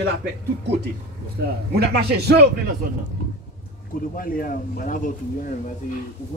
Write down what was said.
Lapè tout kote. Moun ap mache jan yo vle nan zòn nan. Kote w prale a, m pral avè w tou wi, paske ou.